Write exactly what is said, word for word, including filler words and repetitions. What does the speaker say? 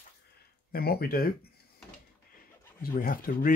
Then what we do is we have to